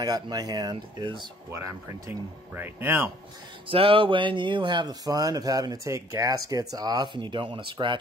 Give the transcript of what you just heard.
I got in my hand is what I'm printing right now. So when you have the fun of having to take gaskets off and you don't want to scratch